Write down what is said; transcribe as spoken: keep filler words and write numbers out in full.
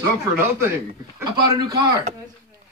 Up for nothing. I bought a new car.